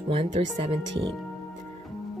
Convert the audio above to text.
1 through 17.